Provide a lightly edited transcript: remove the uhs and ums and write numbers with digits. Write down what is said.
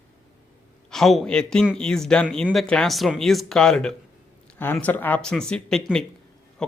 How a thing is done in the classroom is called? Answer option C, technique.